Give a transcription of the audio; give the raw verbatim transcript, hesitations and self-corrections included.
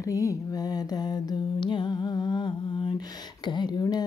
ഞാൻ കരുണ.